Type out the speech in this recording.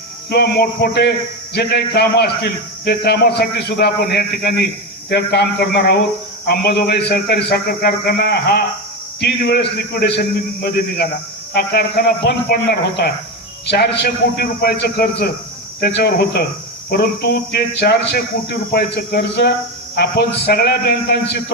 किंवा मोठमोठे जे काही कामं असतील ते कामासाठी सुद्धा आपण या ठिकाणी त्या काम करणार आहोत. अंबाजोगाई सहकारी साखर कारखाना हा 3 वेळेस लिक्विडेशन मध्ये निघाला. हा कारखाना बंद पडणार होता. 400 कोटी रुपयाचं कर्ज त्याच्यावर होतं, परंतु ते 400 कोटी रुपयाचं कर्ज आपण सगळ्या बँकांशी.